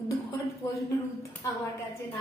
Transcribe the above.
তোমার প্রশ্নের উত্তর আমার কাছে না।